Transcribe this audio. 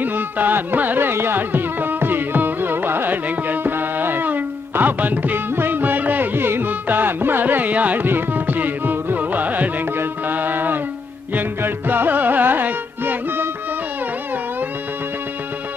தான் மறையாழி சீருருவாழங்கள் தாய். அவன் திண்மை மறையினும் தான் மறையாழி சீருருவாழங்கள் தாய். எங்கள் தாய் எங்கள் தாய்.